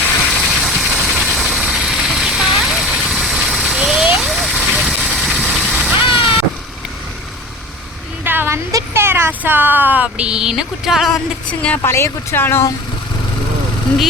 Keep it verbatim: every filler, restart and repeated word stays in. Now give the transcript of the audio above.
இந்த வந்துட்டேன் ராசா அப்படின்னு குற்றாலம் வந்துருச்சுங்க. பழைய குற்றாலம். இங்கே.